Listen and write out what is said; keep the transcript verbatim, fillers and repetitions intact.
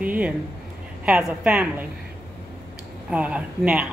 And has a family uh, now.